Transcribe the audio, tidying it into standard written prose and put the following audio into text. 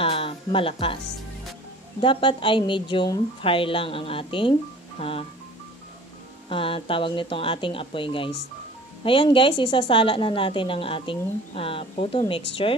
malakas. Dapat ay medium fire lang ang ating tawag nitong ating apoy guys. Ayan guys, isasala na natin ang ating puto mixture.